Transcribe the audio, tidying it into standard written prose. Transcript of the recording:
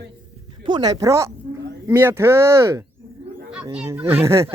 พูดไหนเพราะ เมียเธอ